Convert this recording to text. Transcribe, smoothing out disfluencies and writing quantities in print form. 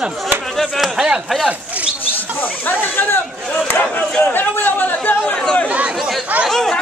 ابعد ابعد. حيان حيان. دعوي يا ولد دعوي.